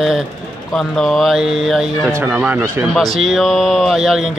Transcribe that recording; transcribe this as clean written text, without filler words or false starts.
Cuando hay Te echa una mano un siempre. vacío, hay alguien.